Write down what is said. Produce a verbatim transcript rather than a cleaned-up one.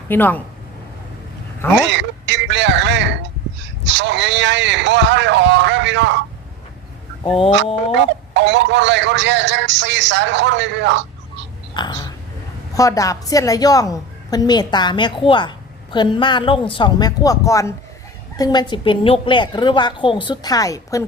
พี่น้อง เอา นี่คือคลิปแรกเลย ช่องใหญ่ๆบ่ทันได้ออกนะพี่น้อง โอ้ เอามากดไลค์กดแชร์จักสี่แสนคนนี่พี่น้อง อ่า พ่อดาบเสี้ยนระย่อง เพิ่นเมตตาแม่ครัวเพิ่นมาลงช่องแม่ครัวก่อน ถึงแม้นสิเป็นยกแรกหรือว่าโค้งสุดท้ายเพิ่น